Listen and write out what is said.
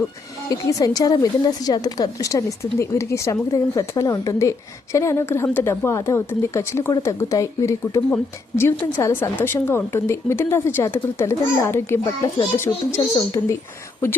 ఇక ఈ సంచారం మిథున రాశి జాతకులకు అదృష్టాన్ని ఇస్తుంది. వీరికి శ్రమకు తగిన ప్రతిఫలం ఉంటుంది. శని అనుగ్రహంతో డబ్బు ఆదా అవుతుంది. ఖర్చులు కూడా తగ్గుతాయి. వీరి కుటుంబం జీవితం చాలా సంతోషంగా ఉంటుంది. మిథున రాశి జాతకులు తల్లిదండ్రుల ఆరోగ్యం పట్ల శ్రద్ధ చూపించాల్సి ఉంటుంది.